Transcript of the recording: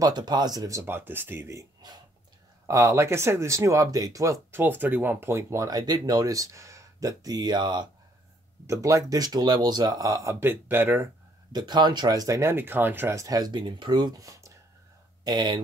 About the positives about this TV. Like I said, this new update, 1231.1, I did notice that the black digital levels are a bit better. The contrast, dynamic contrast, has been improved. And